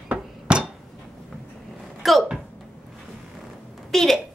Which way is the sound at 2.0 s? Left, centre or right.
Centre.